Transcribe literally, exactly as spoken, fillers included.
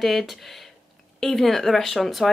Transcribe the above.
Did evening at the restaurant, so I